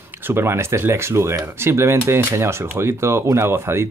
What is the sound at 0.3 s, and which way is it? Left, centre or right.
Speech, right.